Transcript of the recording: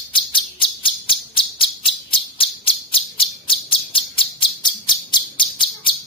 (no speech)